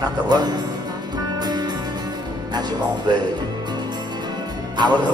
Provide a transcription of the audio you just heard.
Not the work. As you won't be. I would.